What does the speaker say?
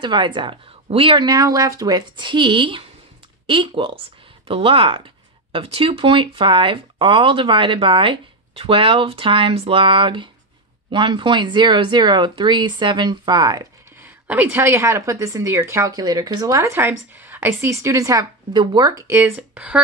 Divides out. We are now left with T equals the log of 2.5 all divided by 12 times log 1.00375. Let me tell you how to put this into your calculator, because a lot of times I see students have the work is